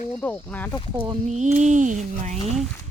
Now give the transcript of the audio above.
ดกนะทุกคนนี่เห็นไหม